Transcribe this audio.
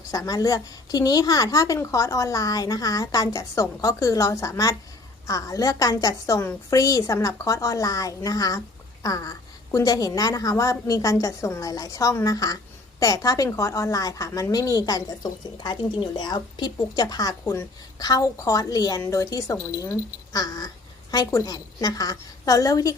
สามารถเลือกทีนี้ค่ะ ถ้าเป็นคอร์สออนไลน์นะคะ การจัดส่งก็คือเราสามารถ เลือกการจัดส่งฟรีสำหรับคอร์สออนไลน์นะคะ คุณจะเห็นได้นะคะว่ามีการจัดส่งหลาย ๆ ช่องนะคะ แต่ถ้าเป็นคอร์สออนไลน์ค่ะ มันไม่มีการจัดส่งสินค้าจริง ๆ อยู่แล้ว พี่ปุ๊กจะพาคุณเข้าคอร์สเรียนโดยที่ส่งลิงก์ ให้คุณ add นะคะ เราเลือกวิธี